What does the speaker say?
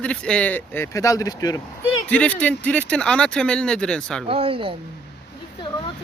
Drift, pedal drift diyorum. Driftin ana temeli nedir Ensar Bey? Aynen. Driftin ana.